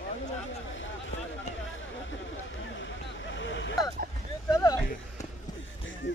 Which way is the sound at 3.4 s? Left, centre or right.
Left.